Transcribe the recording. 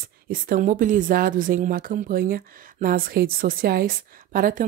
Estão mobilizados em uma campanha nas redes sociais para tentar.